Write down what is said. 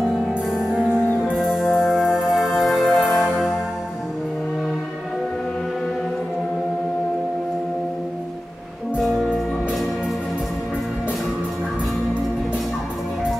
(no speech)